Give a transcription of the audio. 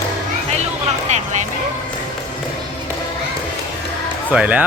ให้ลูกเราแต่งอะไรไม่รู้ สวยแล้ว